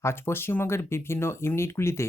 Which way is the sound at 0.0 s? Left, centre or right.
Left.